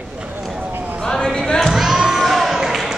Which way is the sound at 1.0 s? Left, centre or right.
Centre.